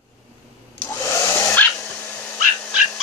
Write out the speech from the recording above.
(no speech)